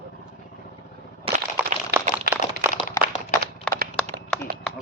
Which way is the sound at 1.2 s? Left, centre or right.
Right.